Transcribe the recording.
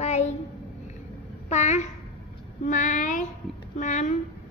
ប៉ាម៉ែម៉ាំ។